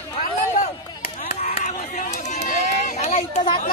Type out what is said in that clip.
इथं.